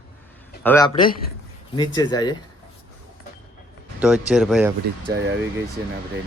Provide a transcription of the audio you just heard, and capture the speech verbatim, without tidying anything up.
હવે આપણે નીચે જઈએ. તો અત્યારે ભાઈ આપણી ચાય આવી ગઈ છે ને આપણે.